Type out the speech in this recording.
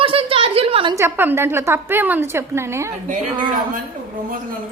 Promotion ఛార్జీలు మనం చెప్పాం, దాంట్లో తప్పేముంది చెప్పునని. డైరెక్ట్ గా రమ్మని నువ్వు ప్రమోషన్.